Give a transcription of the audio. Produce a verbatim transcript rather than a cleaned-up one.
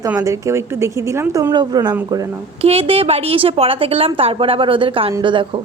তোমাদেরকেও একটু দেখিয়ে দিলাম, তোমরাও প্রণাম করে নাও। খেয়ে দিয়ে বাড়ি এসে পড়াতে গেলাম, তারপর আবার ওদের কাণ্ড দেখো।